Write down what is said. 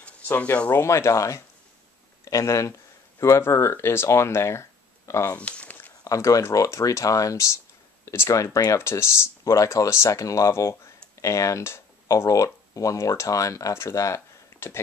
So I'm going to roll my die, and then whoever is on there, I'm going to roll it 3 times. It's going to bring it up to what I call the second level, and I'll roll it one more time after that to pick.